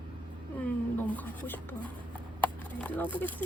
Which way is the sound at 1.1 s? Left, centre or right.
Centre.